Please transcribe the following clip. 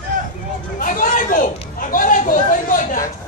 Agora é gol! Agora é gol, vai endoidar!